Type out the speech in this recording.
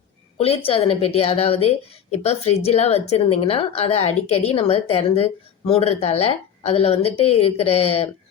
குளிர்சாதன பெட்டி, அதாவது இப்போ ஃப்ரிட்ஜெலாம் வச்சுருந்திங்கன்னா அதை அடிக்கடி நம்ம திறந்து மூடுறதால அதில் வந்துட்டு இருக்கிற.